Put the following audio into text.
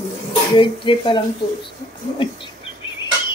Grade 3 pa lang to.